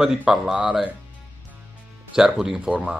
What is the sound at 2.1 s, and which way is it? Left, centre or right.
Speech, centre.